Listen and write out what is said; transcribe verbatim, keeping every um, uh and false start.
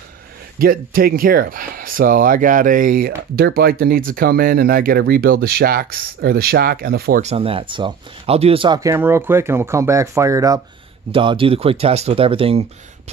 get taken care of. So I got a dirt bike that needs to come in, and I gotta rebuild the shocks or the shock and the forks on that. So I'll do this off camera real quick, and we'll come back, fire it up, uh, do the quick test with everything.